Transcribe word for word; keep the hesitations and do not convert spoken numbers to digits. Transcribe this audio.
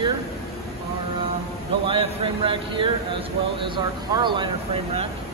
Here, our uh, Goliath frame rack here, as well as our Car-O-Liner frame rack.